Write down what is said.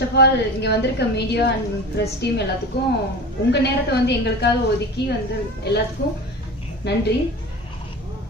Of all இங்கே வந்திருக்க media and press team எல்லாத்துக்கும், உங்கள் நேரத்தை வந்து எங்களுக்காக ஒதுக்கி வந்து எல்லாத்துக்கும் நன்றி.